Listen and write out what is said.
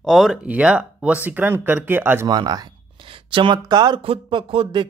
और या वशीकरण करके आजमाना है। चमत्कार खुद ब खुद।